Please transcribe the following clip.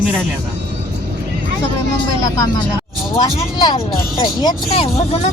राहिले आता. सगळे मुंबईला कामाला. वाहनला हेच नाही, वजनच.